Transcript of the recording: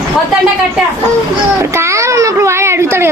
వద్దంటే కట్టేస్తా. కావాలన్నప్పుడు వాడే అడుగుతాడు.